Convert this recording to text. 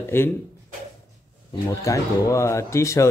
Yến, một cái của Trí Sơn.